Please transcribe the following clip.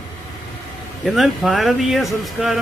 എന്നാൽ ഭാരതീയ സംസ്കാരം.